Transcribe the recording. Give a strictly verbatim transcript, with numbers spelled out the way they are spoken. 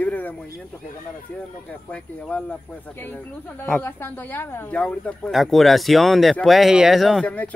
Libre de movimientos que andar haciendo, que después hay que llevarla pues a que, que incluso andado gastando ya, ¿verdad? Ya ahorita pues. A curación después y eso. Se han hecho.